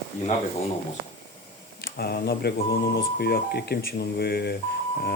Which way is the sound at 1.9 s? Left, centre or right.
Left.